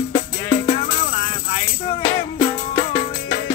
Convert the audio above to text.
Về Cà Mau là thầy thương em rồi.